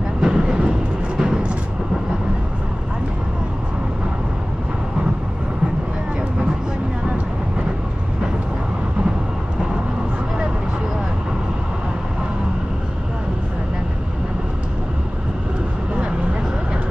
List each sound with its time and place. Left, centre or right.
0.2 s vehicle: centre